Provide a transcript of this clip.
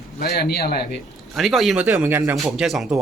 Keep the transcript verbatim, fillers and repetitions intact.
แล้วอันนี้อะไรอะพี่ อันนี้ก็อินเวอร์เตอร์เหมือนกันแต่ของผมใช้ สอง ตัว